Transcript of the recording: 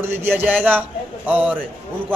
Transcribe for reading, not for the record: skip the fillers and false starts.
दिया जाएगा और उनको।